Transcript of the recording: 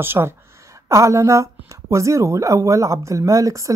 أعلن وزيره الأول عبد المالك.